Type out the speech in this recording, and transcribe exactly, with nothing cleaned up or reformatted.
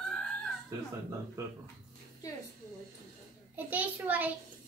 Tastes like black pepper. It tastes like.